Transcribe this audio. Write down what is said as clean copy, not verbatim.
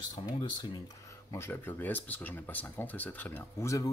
D'enregistrement ou de streaming. Moi je l'ai appelé OBS parce que j'en ai pas 50 et c'est très bien. Vous avez